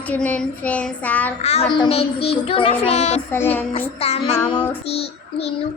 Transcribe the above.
చూడండి ఫ్రెండ్స్, నేను తింటున్నా ఫ్రెండ్స్. మామ. నేను.